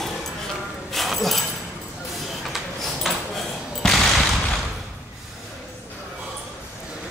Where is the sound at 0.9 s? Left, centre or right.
Centre.